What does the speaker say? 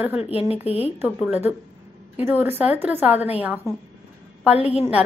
எண்ணிக்கையை தொட்டுள்ளது. இது ஒரு சரித்திர சாதனையாகும். பள்ளியின்.